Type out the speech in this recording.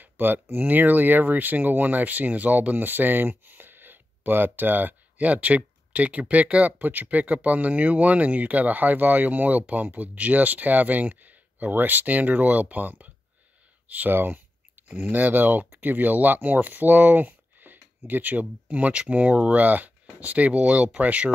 But nearly every single one I've seen has all been the same. But yeah, take your pickup, put your pickup on the new one, and you got a high volume oil pump with just having a standard oil pump. So that'll give you a lot more flow, get you a much more stable oil pressure.